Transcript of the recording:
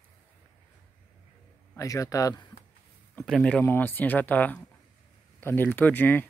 Aí já tá a primeira mão assim, já tá nele todinho.